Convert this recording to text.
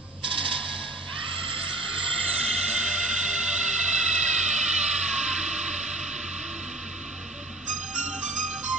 (no speech)